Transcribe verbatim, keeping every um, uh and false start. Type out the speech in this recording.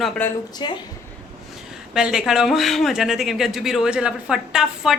આપણા લુક છે. પહેલાં દેખાડવામાં મજા નથી, કેમ કે હજુ બી રોજ, એટલે આપણે ફટાફટ.